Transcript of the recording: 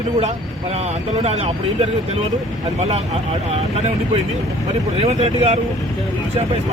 కూడా మన అంతలోనే అది అప్పుడు ఏం జరిగిందో తెలియదు, అది మళ్ళీ అట్లానే ఉండిపోయింది. మరి ఇప్పుడు రేవంత్ రెడ్డి గారు ఈ విషయంపై.